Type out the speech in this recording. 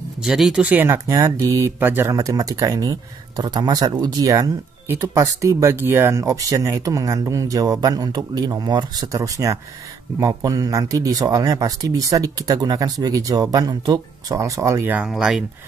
Jadi itu sih enaknya di pelajaran matematika ini, terutama saat ujian, itu pasti bagian optionnya itu mengandung jawaban untuk di nomor seterusnya. Maupun nanti di soalnya pasti bisa kita gunakan sebagai jawaban untuk soal-soal yang lain.